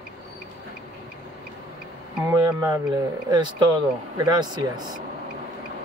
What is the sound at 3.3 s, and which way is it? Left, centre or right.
Speech, centre.